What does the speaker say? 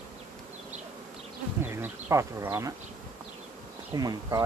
Nici nu știu, 4 rame cu mâncare.